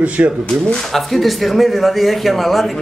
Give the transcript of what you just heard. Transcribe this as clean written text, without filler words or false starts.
Υπηρεσία του Δήμου. Αυτή τη στιγμή δηλαδή έχει αναλάβει.